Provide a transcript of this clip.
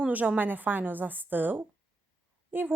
Він уже у мене файно застив. І